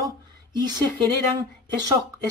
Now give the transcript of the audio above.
y se generan esos